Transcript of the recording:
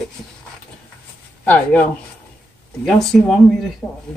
All right, y'all. Do y'all see want me to?